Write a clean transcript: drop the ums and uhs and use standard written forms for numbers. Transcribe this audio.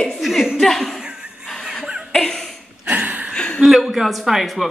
It slipped down. Little girl's face, well,